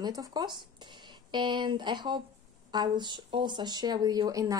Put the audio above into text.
It, of course. And I hope I will also share with you another.